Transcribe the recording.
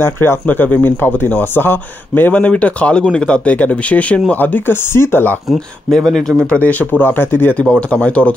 ක්‍රියාත්මක වෙමින් පවතිනවා සහ මේ වන විට කාලගුණික තත්ත්වය කියන්නේ විශේෂයෙන්ම අධික සීතලක් මේ වන විට මේ ප්‍රදේශ පුරා පැතිරී ඇති බවට තමයි තොරතුරු.